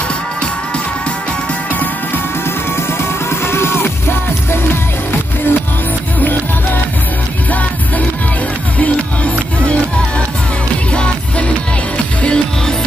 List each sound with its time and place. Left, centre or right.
3.3 s music: left
8.7 s music: left
10.9 s music: left